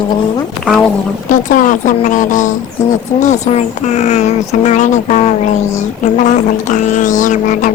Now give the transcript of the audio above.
நிறம் காவி நிறம். விருச்சிக ராசி அன்பர்களே, நீங்கள் சின்ன விஷயம் சொன்ன உடனே கோவப்படுவீங்க. நம்மளாம் சொல்லிட்டாங்க, ஏன் நம்மள்ட்ட.